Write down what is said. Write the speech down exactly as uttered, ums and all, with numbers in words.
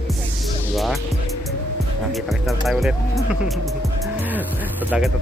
Diba? Nakita-kita tayo ulit. Sa dagat na.